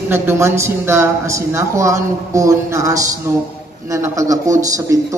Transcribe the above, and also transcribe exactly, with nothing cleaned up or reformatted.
Nagduman sinda asin nakua an ugbon na asno na nakagakod sa pinto.